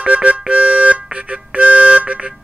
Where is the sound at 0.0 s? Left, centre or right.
Right.